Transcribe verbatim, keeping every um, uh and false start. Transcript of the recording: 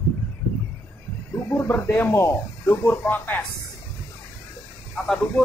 Dubur berdemo, dubur protes. Kata Dubur,